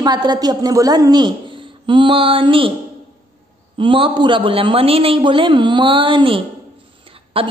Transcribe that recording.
मात्रा थी, अपने बोला ने, मने, म पूरा बोलना है, मने नहीं बोले, मने। अब।